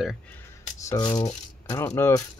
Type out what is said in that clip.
So I don't know if